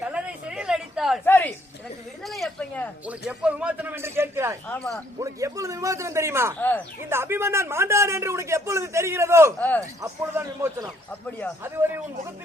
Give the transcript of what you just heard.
கல்லறை சிறையில் அடித்தால் சரி, எனக்கு விடுதலை எப்பங்க? உனக்கு எப்ப விமோசனம் என்று கேட்கிறாய்? ஆமா. உனக்கு எப்பொழுது விமோசனம் தெரியுமா? இந்த அபிமன்னன் மாண்டான் என்று உனக்கு எப்பொழுது தெரிகிறதோ அப்பொழுதுதான் விமோசனம். அப்படியா? அதுவரை உன் முகத்தில்.